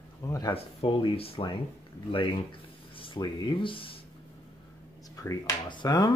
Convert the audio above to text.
Well, it has full length sleeves. It's pretty awesome.